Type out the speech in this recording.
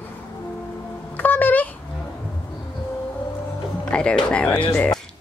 Come on, baby. I don't know what to do.